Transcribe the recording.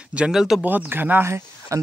जंगल तो बहुत घना है।